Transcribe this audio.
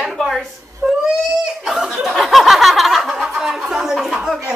Handlebars. That's what I'm telling you. Okay.